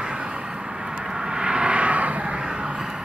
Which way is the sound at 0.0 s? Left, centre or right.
Right.